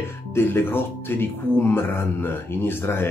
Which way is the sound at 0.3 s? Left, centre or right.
Left.